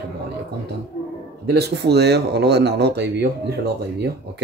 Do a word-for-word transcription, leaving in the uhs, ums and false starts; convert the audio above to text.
Boqol iyo konton. Haddii la isku fududeeyo oo labada dhinac loo qaybiyo, lix loo qaybiyo, okay.